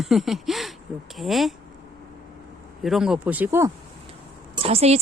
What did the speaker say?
이렇게 이런 거 보시고 자세히.